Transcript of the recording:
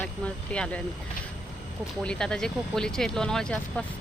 वरती आलो आहे आम्ही खोपोलीत. आता जे खोपोलीचे आहेत, लोणावळ्याच्या आसपास.